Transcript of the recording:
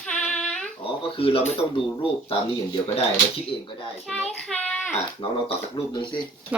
คะ อ๋อ ก็คือเราไม่ต้องดูรูปตามนี้อย่างเดียวก็ได้ เราคิดเองก็ได้ใช่ไหม ใช่ค่ะ อ่ะน้องลองตอบสักรูปหนึ่งสิ